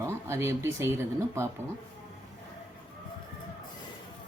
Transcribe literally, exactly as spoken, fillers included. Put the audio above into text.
அது எப்படி செய்கிறதுன்னு பார்ப்போம்.